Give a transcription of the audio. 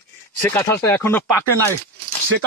সে কাঁঠালটা এখনো পাকে নাই। সে।